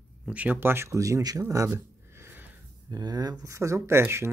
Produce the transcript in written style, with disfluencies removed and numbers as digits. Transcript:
Não tinha plásticozinho, não tinha nada. Vou fazer um teste, né?